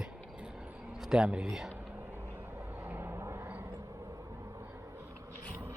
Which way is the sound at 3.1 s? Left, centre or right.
Right.